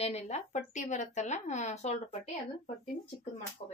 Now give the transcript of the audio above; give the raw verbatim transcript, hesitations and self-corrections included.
ಏನಿಲ್ಲ, ಪಟ್ಟಿ ಬರುತ್ತಲ್ಲ ಶೋಲ್ಡರ್ ಪಟ್ಟಿ, ಅದನ್ನ ಪಟ್ಟಿನ ಚಿಕ್ಕದು ಮಾಡ್ಕೋಬೇಕು.